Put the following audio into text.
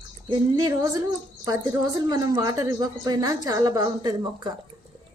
ఎన్ని రోజులు, 10 రోజులు మనం వాటర్ ఇవ్వకపోయినా చాలా బాగుంటుంది మొక్క.